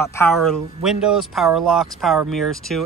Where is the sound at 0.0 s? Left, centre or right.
Centre.